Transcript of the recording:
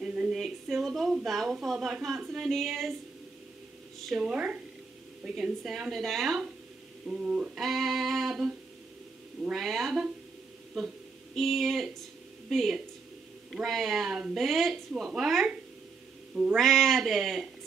And the next syllable, vowel followed by consonant, is short. We can sound it out. Rab, rab, b, it, bit. Rabbit. What word? Rabbit.